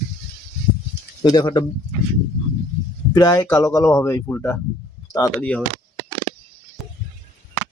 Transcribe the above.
তো দেখো, এটা প্রায় কালো কালো হবে এই ফুলটা, তাড়াতাড়ি হবে।